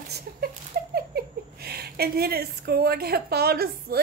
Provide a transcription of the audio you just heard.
And then at school, I kept falling asleep.